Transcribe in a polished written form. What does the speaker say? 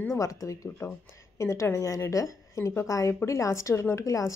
വറുത്ത് വെക്കും കേട്ടോ. എന്നിട്ടാണ് ഞാനിടുക. ഇനിയിപ്പോൾ കായപ്പൊടി ലാസ്റ്റ് ഇടുന്നവർക്ക് ലാസ്റ്റ്.